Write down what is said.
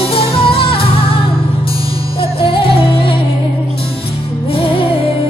Fermerai da te.